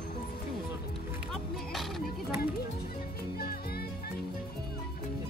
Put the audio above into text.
अब मैं ऐसे लेके जाऊंगी।